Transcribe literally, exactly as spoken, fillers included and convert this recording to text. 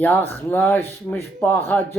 Yaklaşmış bakacak.